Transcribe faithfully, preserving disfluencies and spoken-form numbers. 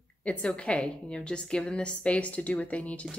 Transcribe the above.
It's okay. You know, just give them the space to do what they need to do.